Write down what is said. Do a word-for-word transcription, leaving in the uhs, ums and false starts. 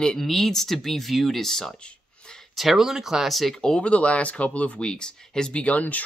It needs to be viewed as such. Terra Luna Classic, over the last couple of weeks, has begun